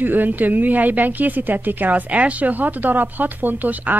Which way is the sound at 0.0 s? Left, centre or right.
Right.